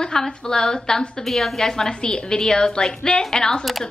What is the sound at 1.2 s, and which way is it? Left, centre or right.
A woman's voice, centre.